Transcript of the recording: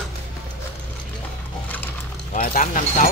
Rồi 856.